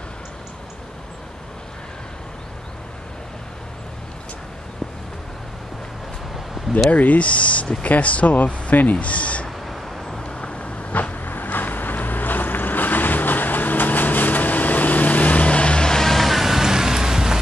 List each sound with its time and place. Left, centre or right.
6.9 s speech: left
10.1 s vehicle: left
10.6 s vehicle: left; by 17.4 s centre